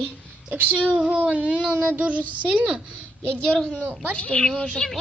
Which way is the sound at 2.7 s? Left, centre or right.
Right.